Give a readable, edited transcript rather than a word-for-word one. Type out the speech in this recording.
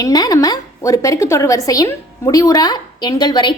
என்ன நம்ம ஒரு பெருக்கு தொடர் வரிசையின் முடிவுறா எண்கள் வரை.